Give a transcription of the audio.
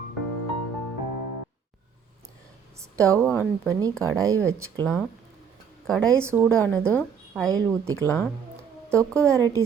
Stove on பண்ணி கடாய் வச்சுக்கலாம். கடாய் சூடானதும் ஆயில் ஊற்றிக்கலாம். தொக்கு வெரைட்டி.